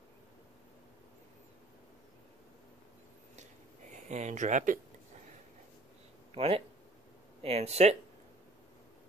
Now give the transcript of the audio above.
And drop it. Want it? And sit.